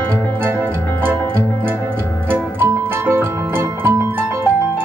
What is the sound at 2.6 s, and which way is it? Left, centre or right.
Music, right.